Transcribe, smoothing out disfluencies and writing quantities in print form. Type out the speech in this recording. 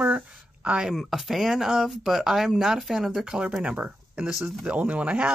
I'm a fan of, but I'm not a fan of their color by number. And this is the only one I have.